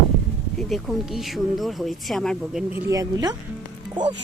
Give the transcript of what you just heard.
দেখুন কি সুন্দর হয়েছে আমার বোগেনভেলিয়াগুলো, খুব।